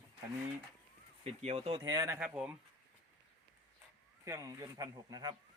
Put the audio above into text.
คันนี้เป็นเกียร์ออโต้แท้นะครับผม เครื่องยนต์1,600นะครับ